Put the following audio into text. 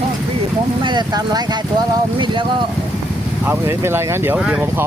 พี่ผมไม่ได้ทำร้ายใครตัวเรามีดแล้วก็ เอาไม่เป็นไรงั้นเดี๋ยวผมขอ